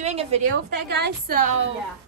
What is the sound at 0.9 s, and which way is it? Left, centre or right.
Speech, right.